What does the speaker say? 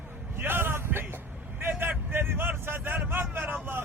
Ya Rabbi, ne dertleri varsa derman ver Allah'ım.